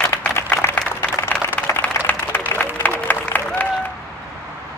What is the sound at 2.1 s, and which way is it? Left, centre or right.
Applause, left.